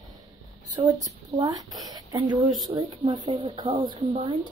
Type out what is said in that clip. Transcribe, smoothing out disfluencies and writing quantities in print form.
So it's black and oil slick, my favorite colors combined.